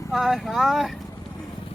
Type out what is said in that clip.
હાય હાય.